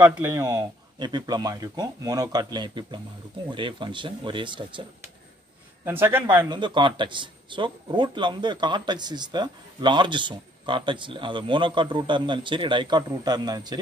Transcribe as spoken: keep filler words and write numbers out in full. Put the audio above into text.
காட்லேயும் எபிப்ளமா இருக்கும், மோனோகாட்லேயும் எபிப்ளமா இருக்கும். ஒரே ஃபங்க்ஷன், ஒரே structure. Then second point வந்து கார்டெக்ஸ். ஸோ ரூட்டில் வந்து cortex is the large zone. Cortex அது மோனோகாட் ரூட்டாக இருந்தாலும் சரி, டைகாட் ரூட்டாக இருந்தாலும் சரி.